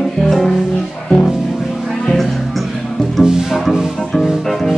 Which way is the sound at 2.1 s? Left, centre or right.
Centre.